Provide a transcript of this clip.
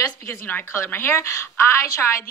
Just because, you know, I colored my hair, I tried the